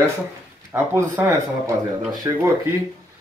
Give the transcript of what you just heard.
A posição é essa, rapaziada. Chegou aqui.